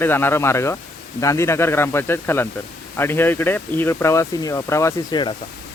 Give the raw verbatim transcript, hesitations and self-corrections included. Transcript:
जाणारा मार्ग, गांधीनगर ग्रामपंचायत खलांतर. आणि हे इकडे ही प्रवासी प्रवासी शेड असा.